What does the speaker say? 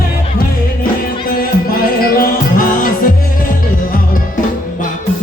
ให้แน่แต่ไปลองหาเส้นเหล่า บัก